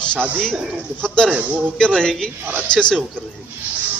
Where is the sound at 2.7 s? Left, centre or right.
Centre.